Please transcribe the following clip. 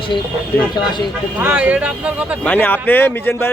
আসে, কেউ আসে। মানে আপনি মিজান ভাই।